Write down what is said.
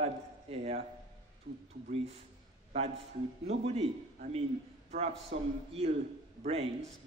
Bad air to breathe, bad food. Nobody. I mean, perhaps some ill brains.